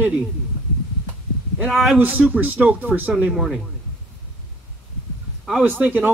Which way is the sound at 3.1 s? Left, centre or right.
Centre.